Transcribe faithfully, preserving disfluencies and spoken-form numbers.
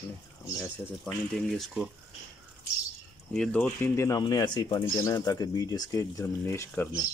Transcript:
हम ऐसे ऐसे पानी देंगे इसको। ये दो तीन दिन हमने ऐसे ही पानी देना है ताकि बीज इसके जर्मिनेट कर दें।